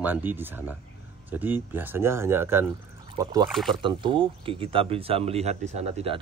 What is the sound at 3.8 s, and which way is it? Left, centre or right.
Speech, centre.